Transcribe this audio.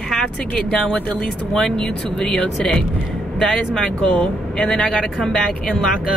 Have to get done with at least one YouTube video today. That is my goal. And then I gotta come back and lock up.